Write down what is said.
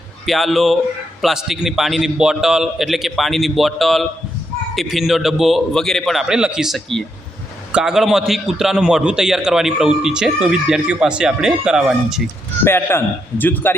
પ્યાલો, પ્લાસ્ટિકની પાણીની બોટલ, એટલે કે પાણીની બોટલ, ટિફિનનો ડબ્બો વગેરે પણ આપણે લખી શકીએ. કાગળમાંથી કૂતરાનું મોઢું તૈયાર કરવાની પ્રવૃત્તિ છે, તો વિદ્યાર્થીઓ પાસે આપણે કરાવવાની છે. પેટર્ન જૂથ કાર્ય.